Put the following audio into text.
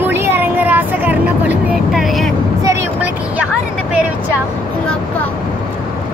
மொழி அரங்கராச கர்ண பழுவேட்டரையர். சரி, உங்களுக்கு யார் இந்த பேர் வச்சா? எங்க அப்பா.